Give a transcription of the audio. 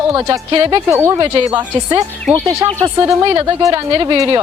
Olacak Kelebek ve Uğur Böceği Bahçesi muhteşem tasarımıyla da görenleri büyülüyor.